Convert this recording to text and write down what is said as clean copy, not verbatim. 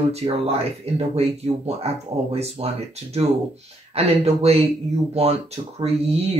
Your life in the way you have always wanted to do and in the way you want to create.